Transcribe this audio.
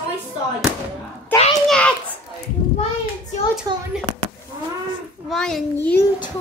I saw you. Dang it! Ryan, it's your turn. Ryan, you turn.